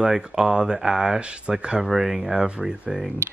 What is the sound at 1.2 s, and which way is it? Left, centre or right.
Speech, right.